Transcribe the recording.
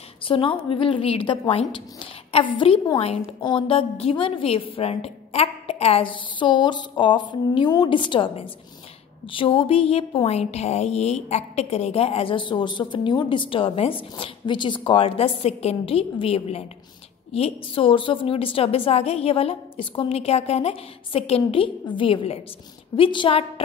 So now we will read the point. Every point on the given wavefront act as source of new disturbance. जो भी ये point है ये act करेगा as a source of new disturbance which is called the secondary wavelength. ये source of new disturbance आ गया ये वाला, इसको हमने क्या कहना है, secondary wavelets which are.